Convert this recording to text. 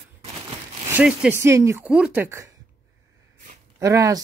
6 осенних курток. Раз,